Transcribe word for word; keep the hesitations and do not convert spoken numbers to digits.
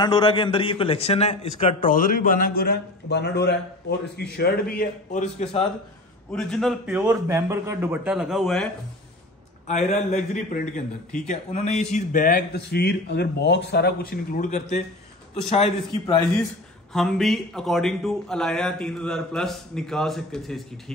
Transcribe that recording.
डोरा के अंदर ये कलेक्शन है, इसका ट्राउजर भी बाना गोरा बाना डोरा है और इसकी शर्ट भी है और इसके साथ ओरिजिनल प्योर बैम्बर का दुपट्टा लगा हुआ है आयरा लग्जरी प्रिंट के अंदर, ठीक है। उन्होंने ये चीज बैग, तस्वीर, अगर बॉक्स सारा कुछ इंक्लूड करते तो शायद इसकी प्राइसेस हम भी अकॉर्डिंग टू अलाया तीन हजार प्लस निकाल सकते थे इसकी, ठीक।